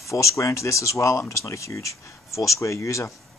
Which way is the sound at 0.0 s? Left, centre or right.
Left.